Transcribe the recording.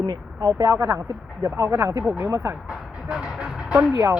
นี่เอาไปเอากระถาง10เดี๋ยวเอากระถาง16 นิ้วมาใส่ ต้นเดียว